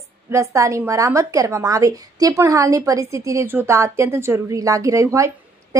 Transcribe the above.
રસ્તાની મરામત કરવામાં આવે તે પણ હાલની પરિસ્થિતિને જોતા અત્યંત જરૂરી લાગી રહ્યું હોય.